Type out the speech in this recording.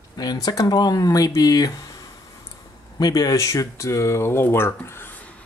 And second one, maybe I should lower.